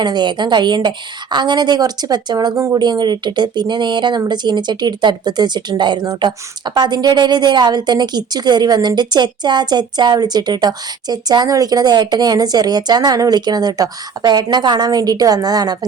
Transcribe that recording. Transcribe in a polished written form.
വേഗം കഴിയണ്ടേ. അങ്ങനെ ദേ കുറച്ച് പച്ചമുളകും കൂടി അങ്ങോട്ട് ഇട്ടിട്ട് പിന്നെ നേരെ നമ്മുടെ ചീനച്ചട്ടി എടുത്ത് അടുപ്പത്ത് വെച്ചിട്ടുണ്ടായിരുന്നു കേട്ടോ. അപ്പോൾ അതിന്റെ ഇടയിൽ ഇതേ രാവിലെ തന്നെ കിച്ചു കയറി വന്നിട്ട് ചെച്ചാ ചെച്ചാ വിളിച്ചിട്ട് കേട്ടോ. ചെച്ചാന്ന് വിളിക്കണത് ഏട്ടനെയാണ്, ചെറിയച്ചാന്നാണ് വിളിക്കണത് കേട്ടോ. അപ്പോൾ ഏട്ടനെ കാണാൻ വേണ്ടിയിട്ട് വന്നതാണ്. അപ്പം